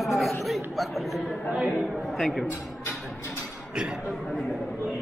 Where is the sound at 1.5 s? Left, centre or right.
Centre.